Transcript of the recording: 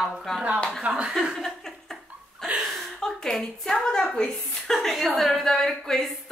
Rauca. Rauca. Ok, iniziamo da questo. Io sono venuta per questo.